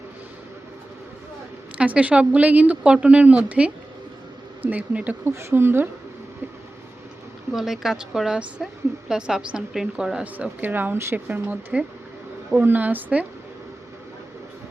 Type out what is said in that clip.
আজকে সবগুলোই কিন্তু কটনের মধ্যে। দেখুন, এটা খুব সুন্দর, গলায় কাজ করা আছে, প্লাস আফসান প্রিন্ট করা আছে। ওকে, রাউন্ড শেপের মধ্যে ওড়না আছে।